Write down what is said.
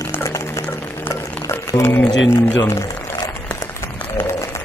응진전.